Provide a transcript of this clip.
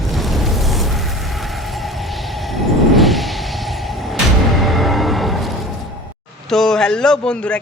তো হ্যালো বন্ধুরা,